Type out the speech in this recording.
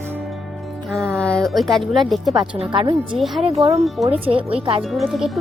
ওই কাজগুলো আর দেখতে পাচ্ছ না, কারণ যে হারে গরম পড়েছে ওই কাজগুলো থেকে একটু।